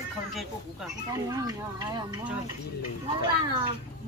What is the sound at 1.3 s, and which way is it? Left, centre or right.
Speech, centre.